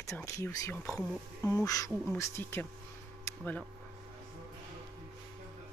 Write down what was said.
Qui est aussi en promo, mouche ou moustique. Voilà.